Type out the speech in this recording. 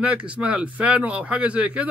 هناك اسمها الفانو أو حاجة زي كده.